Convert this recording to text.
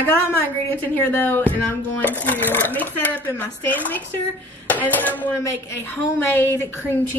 I got all my ingredients in here though, and I'm going to mix that up in my stand mixer, and then I'm going to make a homemade cream cheese.